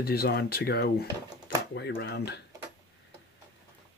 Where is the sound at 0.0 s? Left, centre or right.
Left.